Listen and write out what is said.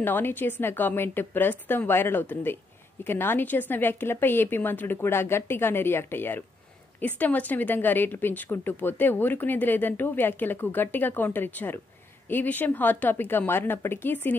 నాని చేసిన కామెంట్ ప్రస్తుతం వైరల్ అవుతుంది. ఇక నాని చేసిన వ్యాఖ్యలపై ఏపీ మంత్రులు కూడా గట్టిగానే రియాక్ట్ అయ్యారు. ఇష్టం వచ్చిన విధంగా రేట్లు పెంచుకుంటూ పోతే ఊరుకునేది లేదంటూ వ్యాఖ్యలకు గట్టిగా కౌంటర్ ఇచ్చారు. ఈ విషయం హాట్ టాపిక్ గా మారినప్పటికీ సినీ